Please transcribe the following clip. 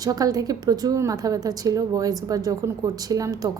সকাল থেকে প্রচুর মাথা ব্যথা ছিল, ভয়েস ওভার যখন করছিলাম তখন।